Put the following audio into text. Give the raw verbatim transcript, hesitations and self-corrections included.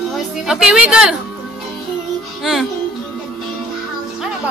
Okay, wiggle. Mm.